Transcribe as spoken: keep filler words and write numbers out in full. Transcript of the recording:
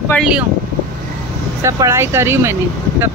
पढ़ ली हूँ, सब पढ़ाई करी हूँ मैंने सब।